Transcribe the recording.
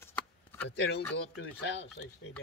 But they don't go up to his house. They stay down.